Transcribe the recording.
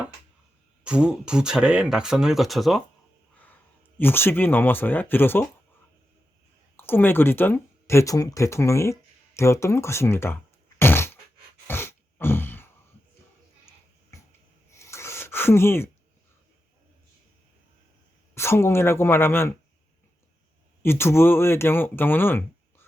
두 차례의 낙선을 거쳐서 60이 넘어서야 비로소 꿈에 그리던 대통령이 되었던 것입니다. 흔히 성공이라고 말하면 유튜브의 경우는